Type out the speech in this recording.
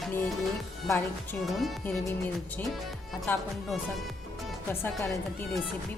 एक बारीक चिरून हिरवी मिरची. आता आपण डोसा कसा करायचा ती रेसिपी.